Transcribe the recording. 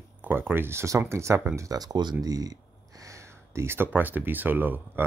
Quite crazy. So something's happened that's causing the stock price to be so low.